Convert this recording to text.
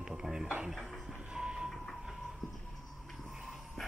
Un poco me imagino.